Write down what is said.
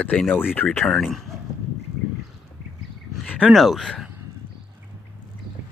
They know he's returning. Who knows?